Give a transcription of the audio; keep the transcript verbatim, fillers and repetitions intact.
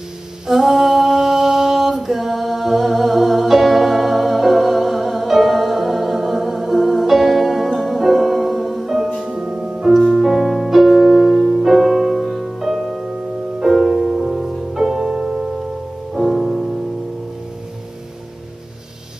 Of God.